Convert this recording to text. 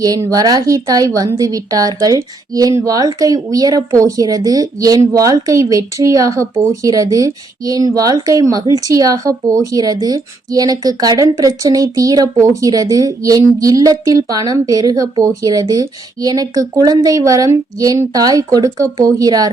என் வராகி தாய் வந்துவிட்டார்கள். என் வாழ்க்கை உயரப் போகிறது. என் வாழ்க்கை வெற்றியாக போகிறது. என் வாழ்க்கை மகிழ்ச்சியாக போகிறது. எனக்கு கடன் பிரச்சனை தீரப் போகிறது. என் இல்லத்தில் பணம் பெருகப் போகிறது. எனக்கு குழந்தை வரம் என் தாய் கொடுக்க போகிறார்.